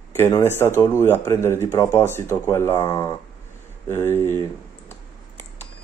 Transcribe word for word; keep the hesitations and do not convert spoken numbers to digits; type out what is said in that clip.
Che non è stato lui a prendere di proposito quella... Eh,